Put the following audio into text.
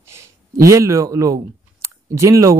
ये लोग जिन लोगों।